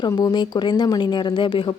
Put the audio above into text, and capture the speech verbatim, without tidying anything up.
ரொம்பவுமே குறைந்த மணி நேரம் தான் உபயோகப்படுத்தும்.